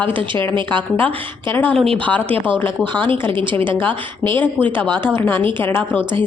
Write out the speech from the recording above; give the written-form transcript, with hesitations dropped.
ప్రభావితం చేయడమే కాకుండా కెనడాలోని భారతీయ పౌరులకు హాని కలిగించే విధంగా నేరపూరిత వాతావరణాన్ని కెనడా ప్రోత్సహిస్తుంది.